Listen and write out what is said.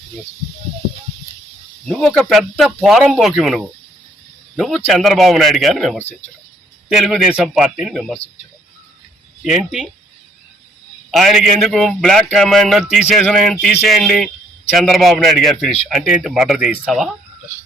నువ్వు ఒక పెద్ద పోరంబోకివు. నువ్వు చంద్రబాబు నాయుడు గారిని విమర్శించడం, తెలుగుదేశం పార్టీని విమర్శించడం ఏంటి? ఆయనకి ఎందుకు బ్లాక్ కమాండో తీసేయండి, చంద్రబాబు నాయుడు గారు ఫినిష్ అంటే ఏంటి? మర్డర్ చేయిస్తావా?